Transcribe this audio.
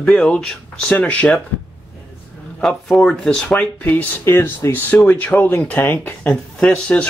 Bilge, centership. Up forward, this white piece is the sewage holding tank, and this is